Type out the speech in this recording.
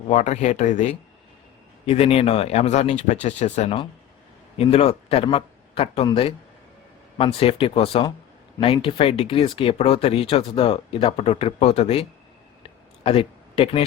Water heater ఇది. ఇది నేను అమెజాన్ నుంచి పర్చేస్ చేశాను. ఇందులో థర్మకట్ ఉంది మన సేఫ్టీ కోసం. 95 డిగ్రీస్కి ఎప్పుడైతే రీచ్ అవుతుందో ఇది అప్పుడు ట్రిప్ అవుతుంది. అది టెక్నీషియన్.